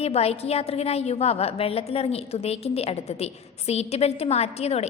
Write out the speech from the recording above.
Bike യാത്രികനായ യുവാവ് വെള്ളത്തിലിറങ്ങി തുദേക്കിന്റെ അടുത്തെത്തി. Seat belt മാറ്റിയതോടെ